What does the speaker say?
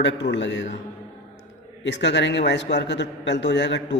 Product rule लगेगा। इसका करेंगे वाई स्क्वायर का तो पहले तो हो जाएगा 2।